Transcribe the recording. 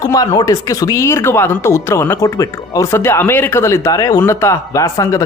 ಕುಮಾರ್ ನೋಟಿಸ್ಗೆ ಸುದೀರ್ಘವಾದಂಥ ಉತ್ತರವನ್ನು ಕೊಟ್ಬಿಟ್ರು. ಅವರು ಸದ್ಯ ಅಮೆರಿಕದಲ್ಲಿದ್ದಾರೆ, ಉನ್ನತ ವ್ಯಾಸಂಗದ.